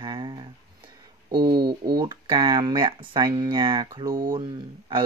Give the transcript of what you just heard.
អ៊ូអ៊ូតកាមសញ្ញាខ្លួនឪ។